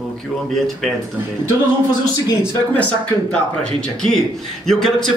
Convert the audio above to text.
O que o ambiente pede também. Então nós vamos fazer o seguinte, você vai começar a cantar pra gente aqui e eu quero que você